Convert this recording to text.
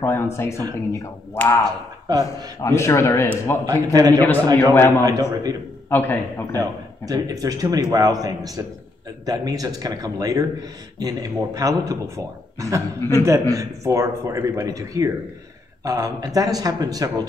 Pryon say something and you go, wow. I'm sure there is. Can you give us some of your wow moments? I don't repeat them. Okay. No. If there's too many wow things, that means it's going to come later in a more palatable form that for everybody to hear. And that has happened several